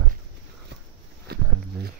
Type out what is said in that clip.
Аллей.